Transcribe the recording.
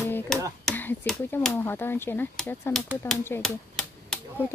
Txiv kuj coj mus hov tau ntses na, tsob txhoj no kuj tau ntses ces kuj.